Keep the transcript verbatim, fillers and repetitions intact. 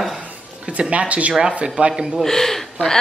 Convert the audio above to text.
Because it matches your outfit, black and blue. Black.